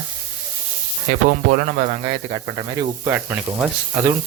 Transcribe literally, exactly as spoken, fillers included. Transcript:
எப்பவும் போல் நம்ம வெங்காயத்துக்கு ஆட் பண்ணுற மாதிரி உப்பு ஆட் பண்ணிக்கோங்க. அதுவும்.